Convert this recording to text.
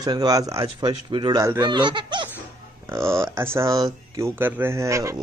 के बाद आज फर्स्ट वीडियो डाल रहे हैं हम लोग। ऐसा क्यों कर रहे हैं?